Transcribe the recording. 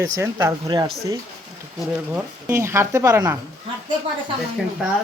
তার ঘরে আসছি, একটা কুড়ের ঘর। হাঁটতে পারে না। হাঁটতে পারে। দেখেন তার।